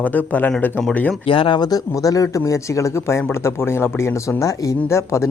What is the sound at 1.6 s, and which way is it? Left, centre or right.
Speech, left.